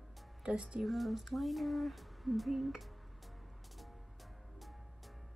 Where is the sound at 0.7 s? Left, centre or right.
Centre.